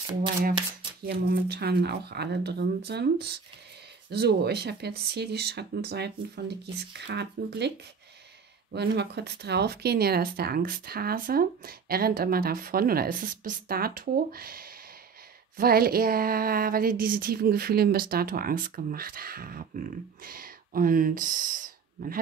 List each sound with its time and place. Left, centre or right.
1.0 s speech: right
8.7 s speech: right